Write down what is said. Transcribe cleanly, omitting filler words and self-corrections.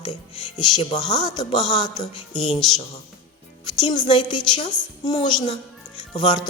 І ще багато-багато іншого. Втім, знайти час можна. Варто.